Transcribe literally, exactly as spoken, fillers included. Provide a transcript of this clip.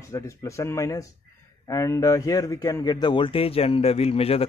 That is plus and minus, and uh, here we can get the voltage, and uh, we'll measure the